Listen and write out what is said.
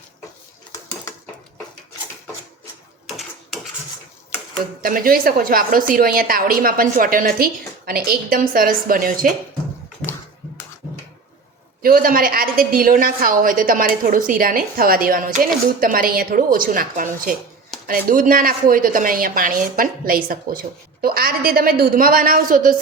તો તમે જોઈ શકો છો, આપણો શીરો અહીંયા તાવડીમાં પણ ચોટ્યો નથી અને એકદમ સરસ બન્યો છે. જો તમારે આ રીતે ઢીલો ના ખાવો હોય તો તમારે થોડું શીરાને થવા દેવાનો છે અને દૂધ તમારે અહીંયા થોડું ઓછું નાખવાનું છે અને દૂધ ના નાખવું હોય તો તમે અહીંયા પાણી પણ લઈ શકો છો. તો આ રીતે તમે દૂધમાં બનાવશો તો.